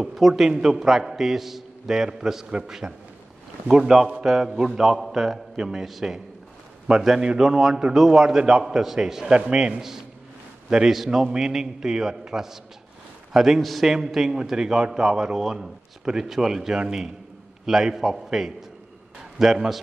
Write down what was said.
Put into practice their prescription. Good doctor, good doctor, you may say. But then you don't want to do what the doctor says. That means there is no meaning to your trust. I think same thing with regard to our own spiritual journey, life of faith. There must